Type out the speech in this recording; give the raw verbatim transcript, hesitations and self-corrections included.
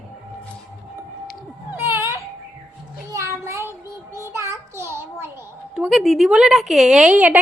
তোমাকে দিদি বলে ডাকে? এই এটা।